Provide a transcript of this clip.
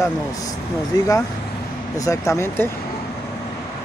Nos diga exactamente.